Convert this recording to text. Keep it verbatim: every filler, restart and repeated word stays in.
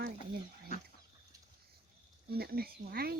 Una na si.